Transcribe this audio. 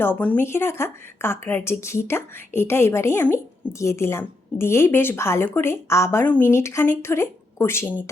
লবণ মেখে রাখা কাঁকড়ার যে ঘিটা, এটা এবারেই আমি দিয়ে দিলাম। দিয়েই বেশ ভালো করে আবারও মিনিট খানেক ধরে কষিয়ে নিতে।